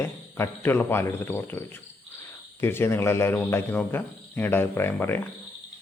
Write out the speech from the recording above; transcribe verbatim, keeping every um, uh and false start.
കട്ടിയുള്ള പാലെടുത്തിട്ട് കുറച്ച് ഒഴിച്ചു. തീർച്ചയായും നിങ്ങളെല്ലാവരും ഉണ്ടാക്കി നോക്കുക, നിങ്ങളുടെ അഭിപ്രായം പറയുക.